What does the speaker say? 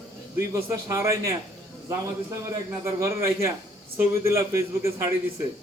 2 বস্তা সারাই না জামাত ইসলামের এক নেতার ঘরে রাইখা ছবি তুলা ফেসবুকে ছাড়ি দিছে।